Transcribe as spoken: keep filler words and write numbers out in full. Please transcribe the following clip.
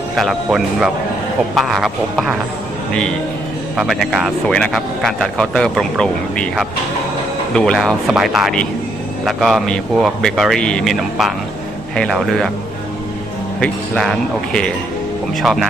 แต่ละคนแบบโอป้าครับโอป้า นี่ บรรยากาศสวยนะครับ การจัดเคาน์เตอร์โปร่งๆดีครับ ดูแล้วสบายตาดี แล้วก็มีพวกเบเกอรี่ มีขนมปังให้เราเลือก เฮ้ย ร้านโอเค ผมชอบนะ